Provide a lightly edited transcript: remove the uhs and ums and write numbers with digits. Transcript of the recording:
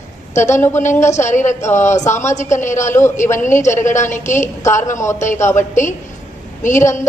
తదనుగుణంగా సామాజిక నేరాలు ఇవన్నీ జరగడానికి కారణమవుతాయి. కాబట్టి మీరందరూ.